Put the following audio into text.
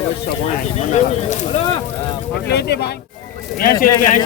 80 રૂપિયા.